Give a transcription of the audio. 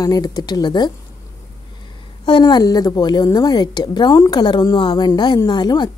എടുത്തിട്ടുള്ളത്. അതിന് നല്ലതുപോലെ ഒന്ന് വഴറ്റുക. ബ്രൗൺ കളറൊന്നും ആവണ്ട, എന്നാലും.